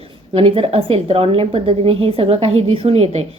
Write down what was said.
आणि जर असेल तर ऑनलाईन पद्धतीने हे सगळं काही दिसून येतं आहे.